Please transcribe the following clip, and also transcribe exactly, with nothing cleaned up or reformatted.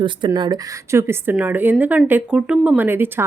చూస్తున్నాడు, చూపిస్తున్నాడు. ఎందుకంటే కుటుంబం అనేది చాలా.